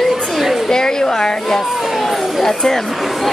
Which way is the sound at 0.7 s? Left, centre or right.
Left.